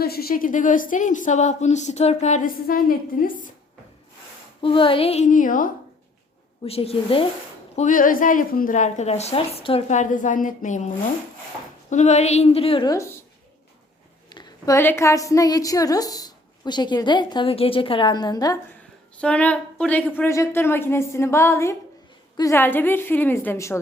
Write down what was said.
Şu şekilde göstereyim. Sabah bunu stör perdesi zannettiniz. Bu böyle iniyor. Bu şekilde. Bu bir özel yapımdır arkadaşlar. Stör perde zannetmeyin bunu. Bunu böyle indiriyoruz. Böyle karşısına geçiyoruz. Bu şekilde. Tabii gece karanlığında. Sonra buradaki projektör makinesini bağlayıp güzelce bir film izlemiş oluyoruz.